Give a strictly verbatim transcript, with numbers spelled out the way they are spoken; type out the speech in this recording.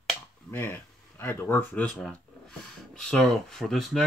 Man, I had to work for this one. So for this next